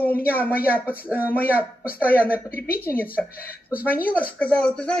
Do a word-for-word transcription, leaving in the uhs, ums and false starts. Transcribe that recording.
У меня моя, моя постоянная потребительница позвонила, сказала: ты знаешь,